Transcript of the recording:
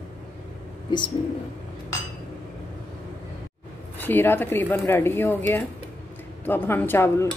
बिस्मिल्लाह। शीरा तकरीबन रेडी हो गया। तो अब हम चावल।